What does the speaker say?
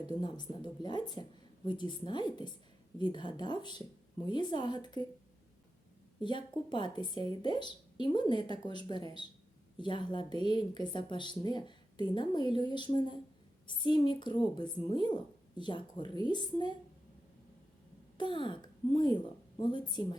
Нам знадобляться, ви дізнаєтесь, відгадавши мої загадки. Як купатися йдеш, і мене також береш. Я гладеньке, запашне, ти намилюєш мене. Всі мікроби змило, я корисне. Так, мило, молодці.